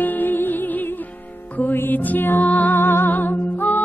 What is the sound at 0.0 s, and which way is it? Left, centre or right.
Music, left.